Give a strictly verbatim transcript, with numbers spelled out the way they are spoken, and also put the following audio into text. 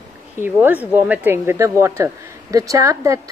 He was vomiting with the water. The chap that